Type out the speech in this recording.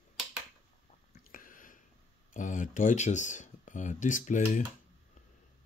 Deutsches Display.